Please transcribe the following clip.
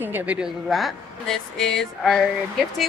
Can get videos of that. This is our gift table.